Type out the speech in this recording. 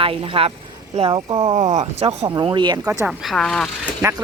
นะครับ แล้วก็เจ้าของโรงเรียนก็จะพานัก